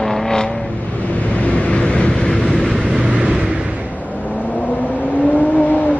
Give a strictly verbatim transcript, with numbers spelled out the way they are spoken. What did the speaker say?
(no speech)